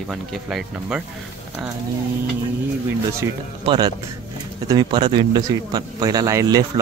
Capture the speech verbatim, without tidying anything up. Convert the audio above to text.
One K flight number. आणि ही window seat परत. तर तुम्ही परत विंडो सीट पण पहिला लाईन लेफ्ट.